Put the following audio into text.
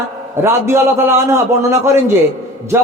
রাদিয়াল্লাহু তাআলা আনহা বর্ণনা করেন যে,